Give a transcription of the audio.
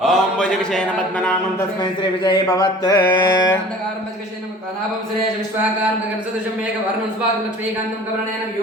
ఓం భుజగశయన పద్మనాభం తస్మై శ్రీ విజయ భవత్. అంధకారం భుజగశయనం పద్మనాభం సురేష విశ్వాకారం గగనసదృశం మేఘవర్ణం శుభాంగం లక్ష్మీకాంతం కమలనయనం.